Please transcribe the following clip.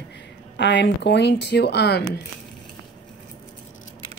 I'm going to